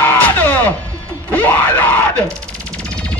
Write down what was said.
Lord! Warlord!